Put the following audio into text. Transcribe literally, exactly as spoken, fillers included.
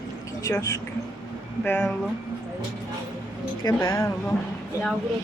Такі чашки. Bello. Che bello.